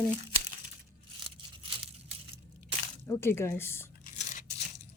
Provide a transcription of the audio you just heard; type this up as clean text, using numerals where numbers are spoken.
Ni. Okay guys.